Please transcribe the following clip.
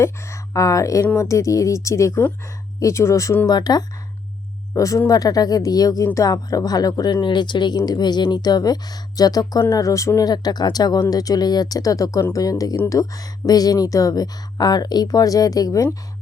আর এর মধ্যে দিয়ে দিচ্ছি দেখুন কিছু রসুন বাটা। রসুন বাটাটাকে দিয়েও কিন্তু আবারও ভালো করে নেড়ে চেড়ে কিন্তু ভেজে নিতে হবে। যতক্ষণ না রসুনের একটা কাঁচা গন্ধ চলে যাচ্ছে ততক্ষণ পর্যন্ত কিন্তু ভেজে নিতে হবে। আর এই পর্যায়ে দেখবেন।